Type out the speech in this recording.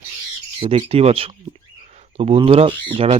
তো দেখতেই পাচ্ছ। তো বন্ধুরা, যারা